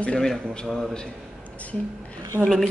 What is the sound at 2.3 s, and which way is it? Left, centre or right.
Speech, right.